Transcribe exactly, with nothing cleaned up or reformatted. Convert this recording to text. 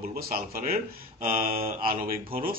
বলবো সালফারের আণবিক ভরও।